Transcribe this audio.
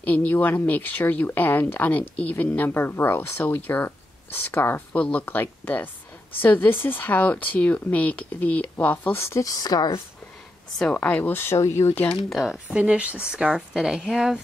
And you want to make sure you end on an even numbered row so your scarf will look like this. So this is how to make the waffle stitch scarf. So I will show you again the finished scarf that I have.